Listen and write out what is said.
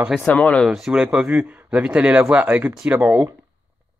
Récemment, là, si vous l'avez pas vu, je vous invite à aller la voir avec le petit là-bas en haut.